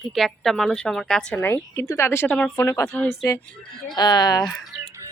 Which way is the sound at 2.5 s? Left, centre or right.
Left.